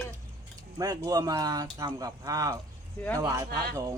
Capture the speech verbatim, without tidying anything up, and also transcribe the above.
แม่ครัวมาทำกับข้าว เสือ ถวายพระสงฆ์